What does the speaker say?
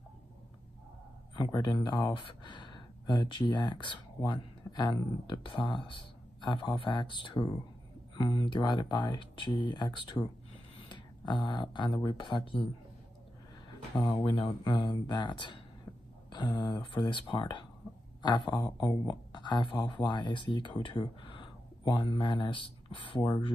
Gradient of gx1 and plus f of x2 divided by gx2, and we plug in. We know that for this part, f of y is equal to 1 minus 4.